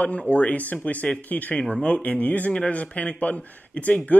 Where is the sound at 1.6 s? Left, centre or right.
Left.